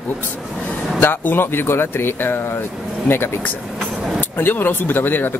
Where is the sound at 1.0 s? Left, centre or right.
Left.